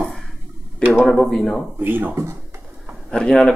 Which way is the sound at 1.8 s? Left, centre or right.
Right.